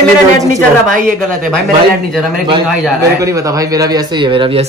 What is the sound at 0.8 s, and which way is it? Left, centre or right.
Speech, right.